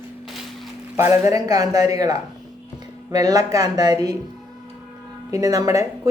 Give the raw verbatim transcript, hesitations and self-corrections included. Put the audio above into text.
പലതരം കാന്താരികളാണ്. വെള്ളക്കാന്താരി, പിന്നെ നമ്മുടെ.